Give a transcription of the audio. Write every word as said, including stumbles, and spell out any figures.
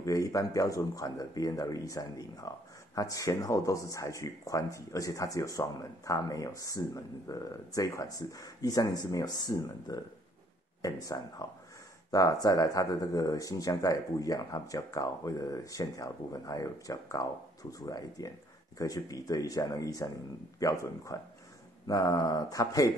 别一般标准款的 B M W 一三零哈，它前后都是采取宽体，而且它只有双门，它没有四门的这一款是一三零是没有四门的 M 三哈。那再来它的这个行李箱盖也不一样，它比较高，为了线条的部分，它也比较高，突出来一点，你可以去比对一下那个一三零标准款。那它配。